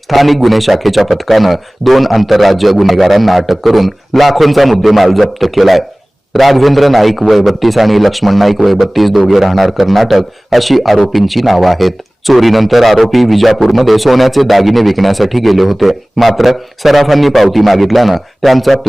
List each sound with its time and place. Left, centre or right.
0.1 s a man's voice: centre